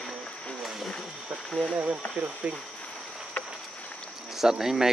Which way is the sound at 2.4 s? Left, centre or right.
Right.